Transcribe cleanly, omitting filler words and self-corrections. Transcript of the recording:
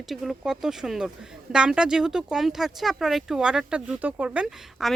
এগুলো কত সুন্দর। দামটা যেহেতু কম থাকছে, আপনারা একটু অর্ডারটা দ্রুত করবেন। আমি।